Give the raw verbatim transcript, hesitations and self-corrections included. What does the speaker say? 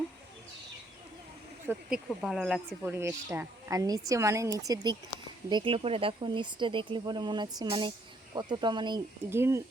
সত্যি খুব ভালো লাগছে পরিবেশটা। আর নিচে মানে নিচের দিক দেখলে পরে দেখো, নিচটা দেখলে পরে মনে হচ্ছে মানে কতটা মানে গ্রিন।